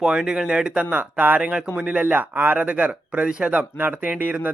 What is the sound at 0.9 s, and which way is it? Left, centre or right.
Speech, right.